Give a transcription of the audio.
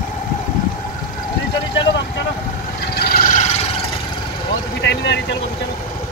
चलिए चलिए चलो बाबू चलो, बहुत भी टाइमिंग आ रही है, चलो बाबू चलो।